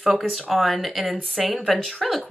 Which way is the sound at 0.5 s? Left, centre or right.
Centre.